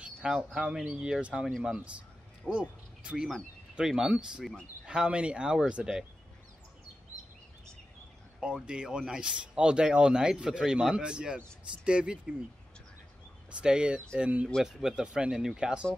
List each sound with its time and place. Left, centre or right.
0.0 s speech: centre
2.5 s speech: centre
8.4 s speech: centre
13.5 s speech: centre